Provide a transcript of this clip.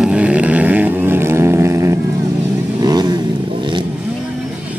(no speech)